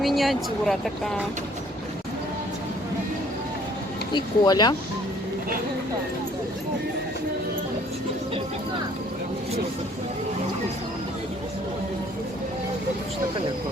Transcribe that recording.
Миниатюра такая. И Коля.